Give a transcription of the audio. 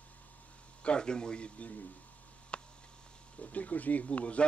Каждому єдному. То тілько ж їх було.